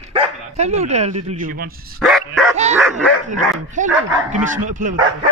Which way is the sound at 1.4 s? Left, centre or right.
Right.